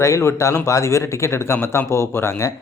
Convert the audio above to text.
ரயில் விட்டாலும் பாதி பேர் டிக்கெட் எடுக்காம தான் போக போகிறாங்க.